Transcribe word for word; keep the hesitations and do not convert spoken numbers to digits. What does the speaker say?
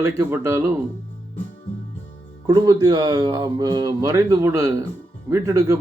அழைக்கப்பட்டாலும் குடும்பத்தில் மறைந்து போன மீட்டெடுக்க.